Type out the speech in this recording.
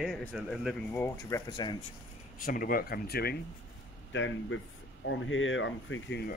Is a living wall to represent some of the work I'm doing. Then with on here, I'm thinking.